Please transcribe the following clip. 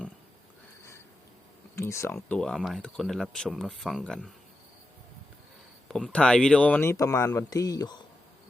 มีสองตัวเอามาให้ทุกคนได้รับชมรับฟังกัน ผมถ่ายวิดีโอวันนี้ประมาณวันที่